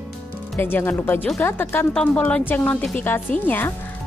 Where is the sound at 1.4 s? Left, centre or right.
Left.